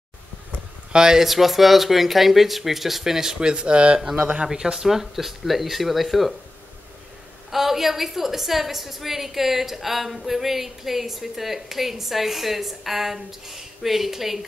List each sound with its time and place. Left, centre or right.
0.9 s speech: centre
1.2 s a woman's voice: centre; by 4.0 s right
4.5 s a woman's voice: centre
7.5 s a woman's voice: centre